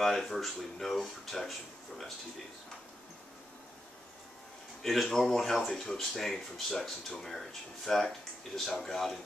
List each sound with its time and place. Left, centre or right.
0.0 s speech: centre
4.8 s speech: centre